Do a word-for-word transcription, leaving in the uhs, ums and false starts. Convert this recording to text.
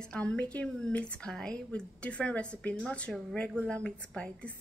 I'm making meat pie with different recipe, not your regular meat pie. This